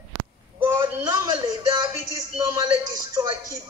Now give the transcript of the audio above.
But normally, diabetes normally destroy kidney.